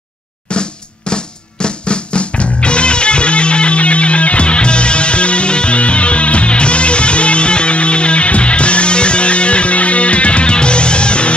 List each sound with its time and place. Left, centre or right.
0.5 s drum: left